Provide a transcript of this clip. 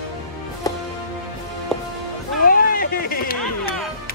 うまい。